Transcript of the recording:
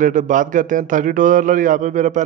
Related बात करते हैं। $30 यहाँ पे मेरा।